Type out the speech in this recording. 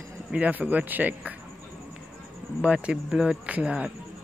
We have to go check. Batty blood clot.